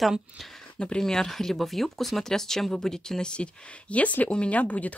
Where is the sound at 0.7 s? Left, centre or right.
Left.